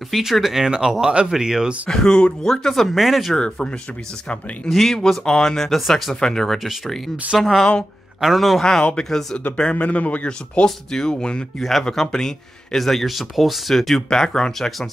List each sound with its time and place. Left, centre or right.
0.1 s speech: centre
0.7 s speech: centre
1.9 s speech: centre
2.5 s speech: centre
3.3 s speech: centre
4.6 s speech: centre
5.8 s speech: centre
6.1 s speech: centre
7.3 s speech: centre
8.9 s speech: centre
9.6 s speech: left
9.8 s a man's voice: left
10.2 s speech: left; by 14.0 s centre
14.1 s speech: centre